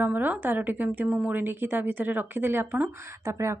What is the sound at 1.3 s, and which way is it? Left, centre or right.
A woman's voice, right.